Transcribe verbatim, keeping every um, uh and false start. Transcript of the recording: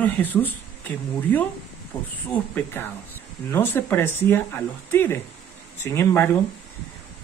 Jesús que murió por sus pecados. No se parecía a los tigres. Sin embargo,